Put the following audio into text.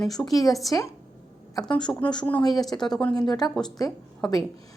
শুকিয়ে যাচ্ছে, একদম শুকনো শুকনো হয়ে যাচ্ছে, ততক্ষণ কিন্তু এটা কষতে হবে।